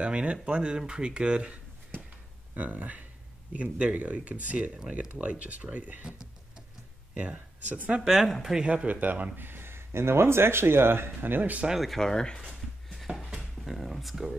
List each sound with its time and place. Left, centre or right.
0.0 s speech: right
7.2 s speech: right
8.1 s speech: centre
8.8 s speech: right
9.5 s speech: right
11.8 s speech: centre
13.1 s a sound: centre
13.7 s speech: centre